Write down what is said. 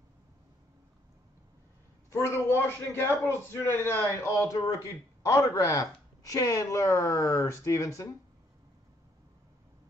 For the Washington Capitals, 299, Ultra Rookie Autograph, Chandler Stephenson.